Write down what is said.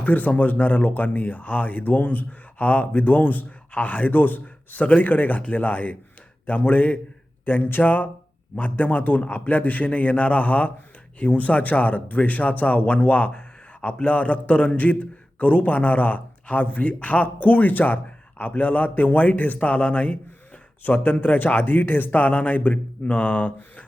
काफीर समजणाऱ्या लोकांनी हा विध्वंस, हा हायदोस सगळीकडे घातलेला आहे. त्यामुळे त्यांच्या माध्यमातून आपल्या दिशेने येणारा हा हिंसाचार, द्वेषाचा वणवा, आपला रक्तरंजित करू पाहणारा हा कुविचार आपल्याला तेव्हाही ठेचता आला नाही, स्वातंत्र्याच्या आधीही ठेचता आला नाही.